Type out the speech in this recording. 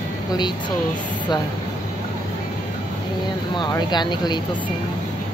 Lettuce. Ayan, mga organic lettuce.